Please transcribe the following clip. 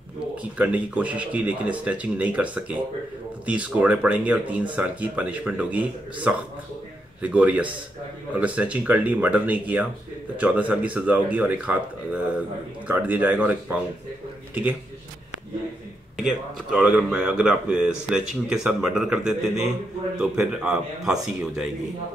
की करने की कोशिश की लेकिन स्नैचिंग नहीं कर सके तो 30 कोड़े पड़ेंगे और 3 साल की पनिशमेंट होगी सख्त, रिगोरियस। अगर स्नैचिंग कर ली, मर्डर नहीं किया तो 14 साल की सज़ा होगी और एक हाथ काट दिया जाएगा और एक पाँव, ठीक है, ठीक है। और अगर आप स्नैचिंग के साथ मर्डर कर देते हैं तो फिर आप फांसी हो जाएगी।